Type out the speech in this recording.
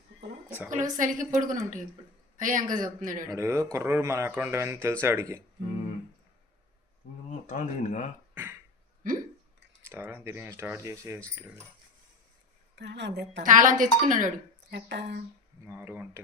కుక్కలు చలికి పడుకుని ఉంటాయి ఇప్పుడు. పై అంక చెప్తున్నాడు వాడు. వాడు కుర్రోడు, మనం ఎక్కడ ఉంటామని తెలుసు ఆడికి. తాను తిరిగిందిగా. తాళం తిరిగి స్టార్ట్ చేసి వేసుకెళ్ళాడు. తాళం తెస్తారా? తాళం తెచ్చుకున్నాడు వాడు. ఎట్టా? మామూలుగా ఉంటే.